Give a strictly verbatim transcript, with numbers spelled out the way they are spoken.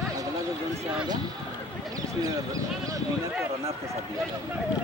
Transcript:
अगला जो गेम्स आएगा उसमें विनर को रनर के साथ दिया जाएगा।